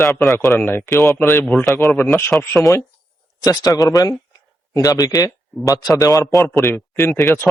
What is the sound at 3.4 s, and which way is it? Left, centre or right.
Speech, left.